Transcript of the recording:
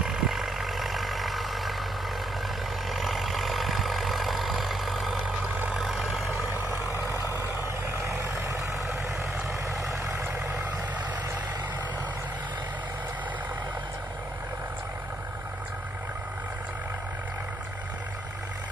(no speech)